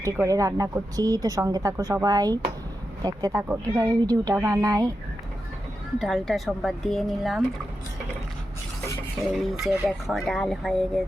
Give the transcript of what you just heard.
করে রান্না করছি। তো সঙ্গে থাকো সবাই, দেখতে থাকো কীভাবে ভিডিওটা বানাই। ডালটা সম্বাদ দিয়ে নিলাম। এই যে দেখো ডাল হয়ে গেছে।